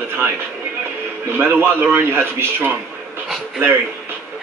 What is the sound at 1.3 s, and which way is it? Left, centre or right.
A man's voice, right.